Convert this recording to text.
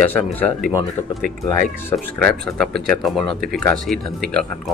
Biasa pemirsa, dimohon untuk ketik like, subscribe, serta pencet tombol notifikasi dan tinggalkan